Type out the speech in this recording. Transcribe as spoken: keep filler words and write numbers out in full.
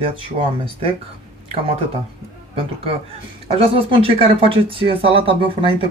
Și o amestec, cam atâta. Pentru că aș vrea să vă spun, cei care faceți salata boeuf înainte.